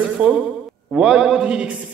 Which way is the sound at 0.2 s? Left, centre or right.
Right.